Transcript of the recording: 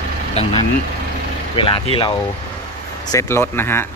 ดังนั้น เวลาที่เรา เซ็ตรถนะฮะ